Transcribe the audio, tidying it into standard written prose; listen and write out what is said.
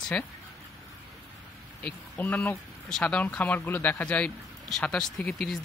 অন্যান্য সাধারণ খামারগুলো দেখা যায় 27 থেকে 30।